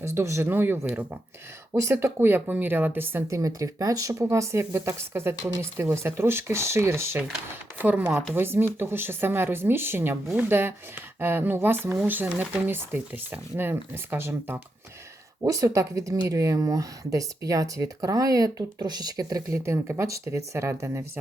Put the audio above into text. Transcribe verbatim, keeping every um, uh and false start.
З довжиною вироба. Ось таку я поміряла десь сантиметрів п'ять, щоб у вас, як би так сказати, помістилося. Трошки ширший формат. Візьміть, того що саме розміщення буде, ну, у вас може не поміститися, не, скажімо так. Ось отак відмірюємо десь п'ять від краю. Тут трошечки три клітинки, бачите, від середини взяла.